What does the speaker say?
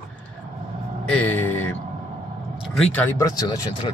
E ricalibrazione centralina.